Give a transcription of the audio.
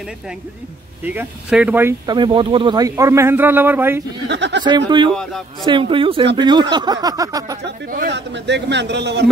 नहीं, thank you जी, ठीक है। सेठ भाई तुम्हें बहुत बहुत बधाई। और महिंद्रा लवर भाई, same to you, same to you, same to you. देख महिंद्रा लवर।